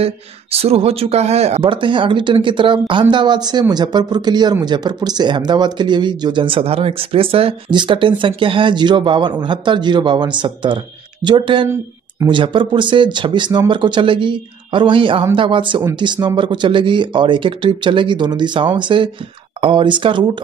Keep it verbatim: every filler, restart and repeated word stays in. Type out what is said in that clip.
शुरू हो चुका है। बढ़ते हैं अगली ट्रेन की तरफ, अहमदाबाद से मुजफ्फरपुर के लिए और मुजफ्फरपुर से अहमदाबाद के लिए भी जो जनसाधारण एक्सप्रेस है, जिसका ट्रेन संख्या है जीरो बावन उनहत्तर जीरो बावन सत्तर, जो ट्रेन मुजफ्फरपुर से छब्बीस नवंबर को चलेगी और वहीं अहमदाबाद से उनतीस नवंबर को चलेगी और एक एक ट्रिप चलेगी दोनों दिशाओं से। और इसका रूट।